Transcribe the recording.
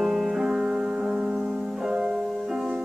(no speech)